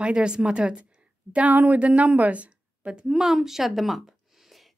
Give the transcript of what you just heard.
Spiders muttered, "Down with the numbers!" But Mom shut them up.